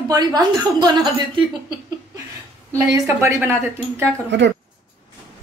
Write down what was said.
बड़ी बना देती हूँ। नहीं, इसका बड़ी बना देती हूँ, क्या करूँ।